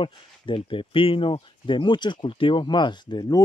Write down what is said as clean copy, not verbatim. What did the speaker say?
del pepino, de muchos cultivos más, del